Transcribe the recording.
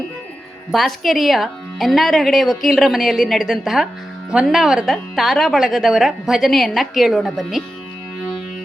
ಬಾಸ್ಕೆರಿಯ NR Hegde ವಕೀಲರ ಮನೆಯಲ್ಲಿ ನಡೆದಂತಹ ಹೊನ್ನಾವರದ ತಾರಾ ಬಳಗದವರ ಭಜನೆಯನ್ನು ಕೇಳೋಣ ಬನ್ನಿ.